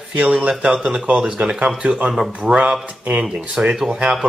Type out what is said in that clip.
Feeling left out in the cold is going to come to an abrupt ending. So it will happen.